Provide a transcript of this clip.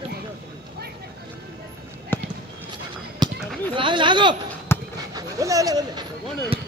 లాగు.